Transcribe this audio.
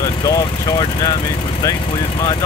A dog charging at me, who thankfully is my dog.